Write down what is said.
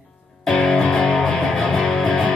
(no speech)